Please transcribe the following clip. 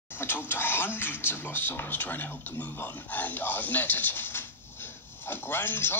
I talked to hundreds of lost souls trying to help them move on, and I've netted a grand total.